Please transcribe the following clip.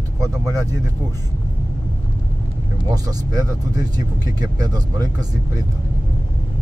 Tu pode dar uma olhadinha depois. Eu mostro as pedras tudo direitinho, porque que é pedras brancas e pretas.